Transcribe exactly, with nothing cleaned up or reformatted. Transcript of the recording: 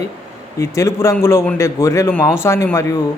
ఈ తెలుపు రంగులో ఉండే గొర్రెలు మాంసాన్ని మరియు.